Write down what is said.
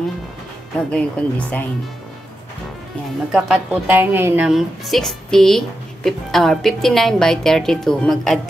Gagawin kong design. Yan, magka-cut po tayo ngayon ng 60 or 59 by 32. Mag-add